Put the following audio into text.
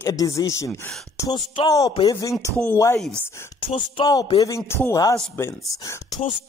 A decision to stop having two wives, to stop having two husbands, to